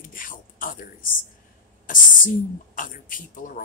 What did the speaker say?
To help others. Assume other people are